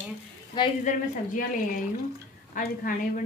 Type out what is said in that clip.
Guys इधर मैं सब्जियां ले आई हूँ, आज खाने।